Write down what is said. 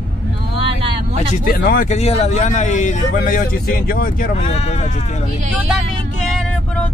No, a la Mona. A Chistín, no, es que dije a la Diana y después me dijo Chistín, yo quiero, me dijo, entonces a Chistín la dije. Yo también quiero, pero.